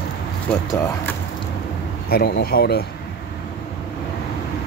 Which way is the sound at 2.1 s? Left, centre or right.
Left.